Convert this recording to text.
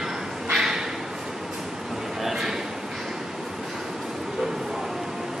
我哋睇一次。